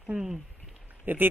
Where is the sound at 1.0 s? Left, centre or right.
Right.